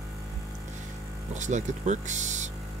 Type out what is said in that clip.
Looks like it works.